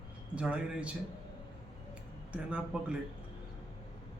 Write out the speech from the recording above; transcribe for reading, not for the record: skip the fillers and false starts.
જણાઈ રહી છે. તેના પગલે.